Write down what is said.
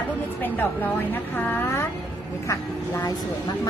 รุ่นนี้จะเป็นดอกลอยนะคะ นี่ค่ะ ลายสวยมากๆ